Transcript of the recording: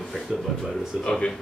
Infected by viruses. Okay.